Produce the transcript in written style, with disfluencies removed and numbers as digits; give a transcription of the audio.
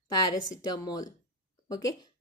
Paracetamol. Okay.